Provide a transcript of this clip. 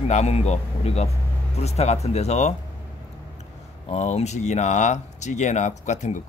남은 거 우리가 브루스타 같은 데서 음식이나 찌개나 국 같은 거.